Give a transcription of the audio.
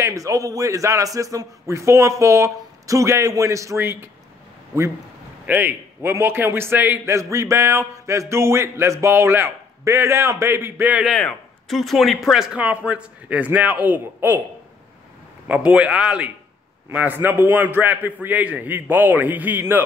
Game is over with. It's out of our system. We 4-4, 2-game winning streak. Hey, what more can we say? Let's rebound. Let's do it. Let's ball out. Bear down, baby. Bear down. 220 press conference is now over. Oh, my boy Ali, my number one draft pick free agent. He's balling. He heating up.